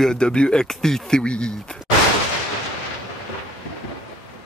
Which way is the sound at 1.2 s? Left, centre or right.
Centre.